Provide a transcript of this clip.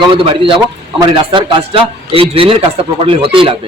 মধ্যে বাড়িতে যাব। আমার এই রাস্তার কাজটা, এই ড্রেনের কাজটা প্রপারলি হতেই লাগবে।